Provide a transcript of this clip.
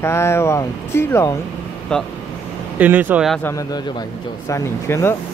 开往基隆的运力受压3分钟就买930圈了。